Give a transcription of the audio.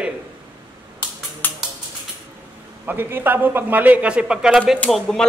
Makikita mo pag mali kasi pagkalabit mo, gumalaw.